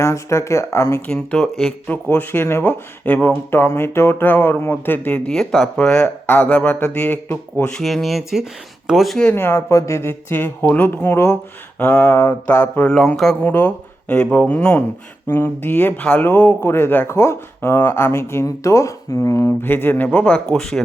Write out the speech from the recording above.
পেঁয়াজটাকে আমি কিন্তু একটু কষিয়ে নেব এবং টমেটোটা ওর মধ্যে দিয়ে দিয়ে তারপরে আদা বাটা দিয়ে একটু কষিয়ে নিয়েছি। কষিয়ে নেওয়ার পর দিয়ে দিচ্ছি হলুদ গুঁড়ো, তারপরে লঙ্কা গুঁড়ো এবং নুন দিয়ে ভালো করে দেখো আমি কিন্তু ভেজে নেব বা কষিয়ে।